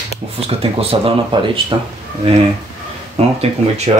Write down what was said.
O Fusca tá encostado lá na parede, tá? Não tem como ele tirar.